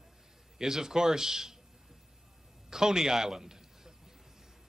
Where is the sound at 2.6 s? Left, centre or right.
Centre.